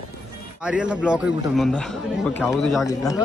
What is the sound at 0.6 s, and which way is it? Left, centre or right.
A man's voice, centre.